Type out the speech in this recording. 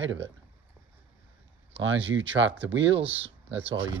Of it. As long as you chock the wheels, that's all you